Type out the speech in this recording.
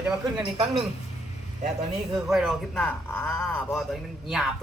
จะมาขึ้นกันอีกครั้งหนึ่ง แต่ตอนนี้คือค่อยรอคลิปหน้าเพราะว่าตอนนี้มันหยาบ